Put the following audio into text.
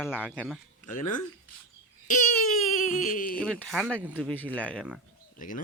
লাগে না। লাগে না? এমনি ঠান্ডা কিন্তু বেশি লাগে না। লাগে না।